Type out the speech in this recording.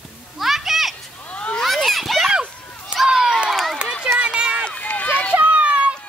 Block it! Block it! Go! Oh, good try, Max. Good try!